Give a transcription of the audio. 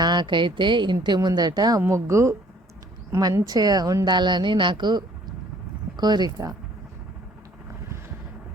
నాకైతే ఇంటి ముందట ముగ్గు మంచిగా ఉండాలని నాకు కోరిక.